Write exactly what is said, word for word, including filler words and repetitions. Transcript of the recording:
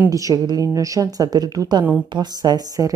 Indice che l'innocenza perduta non possa essere.